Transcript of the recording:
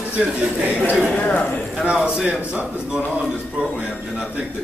Cynthia came too. And I was saying something's going on in this program, and I think the